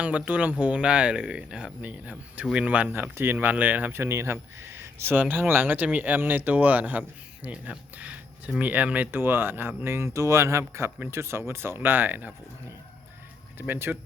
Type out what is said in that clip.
ตั้งบนตู้ลำโพงได้เลยนะครับนี่นะครับ 2 in 1 ครับ 3 in 1 เลยนะครับชุดนี้นะครับ ส่วนข้างหลังก็จะมีแอมป์ในตัวนะครับนี่นะครับ จะมีแอมป์ในตัวนะครับหนึ่งตัวนะครับขับเป็นชุด2คูณ2ได้นะครับผมนี่ จะเป็นชุด